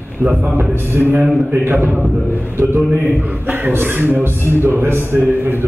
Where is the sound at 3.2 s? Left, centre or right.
Right.